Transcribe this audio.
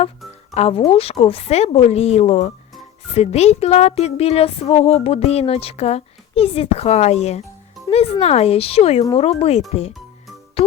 А вушко все боліло. Сидить Лапік біля свого будиночка і зітхає, не знає, що йому робити.